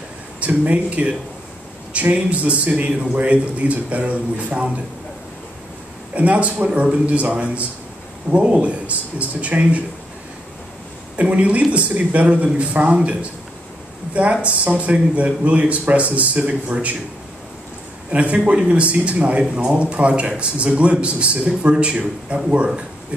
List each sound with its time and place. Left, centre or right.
0.4 s speech: right
6.1 s speech: right
11.1 s speech: right
18.1 s speech: right